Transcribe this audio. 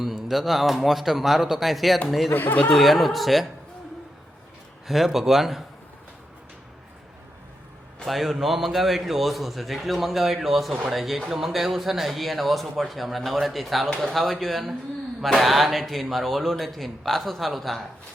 તો આમાં મોસ્ટ મારું તો કાંઈ છે જ નહીં, તો કે બધું એનું જ છે. હે ભગવાન, ભાઈઓ ન મંગાવે એટલું ઓછું છે, જેટલું મંગાવે એટલું ઓછું પડે. જેટલું મંગાવ્યું છે ને હજી એને ઓછું પડશે. હમણાં નવરાત્રી ચાલુ તો થવા જોઈએ ને. મારે આ નથી ને મારે ઓલું નથી ને પાછું ચાલુ થાય.